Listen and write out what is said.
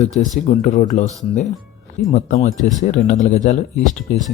వచ్చేసి గుంటూరు రోడ్లో వస్తుంది. మొత్తం వచ్చేసి 200 గజాలు ఈస్ట్ ఫేసింగ్.